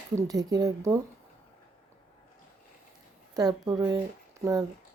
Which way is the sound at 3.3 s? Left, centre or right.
Centre.